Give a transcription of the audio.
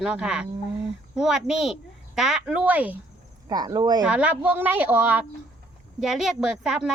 เนาะค่ะ งวดนี้กะรวย กะรวย ถ้ารับวงในออก อย่าเรียกเบิกทรัพย์นะ